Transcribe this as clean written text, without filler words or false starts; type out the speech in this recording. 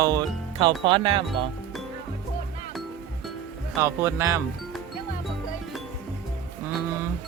เขาพ้อน้ำบ่ เขาโพดน้ำ อืม